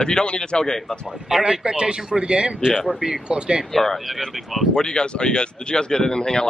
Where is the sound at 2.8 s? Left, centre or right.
Centre.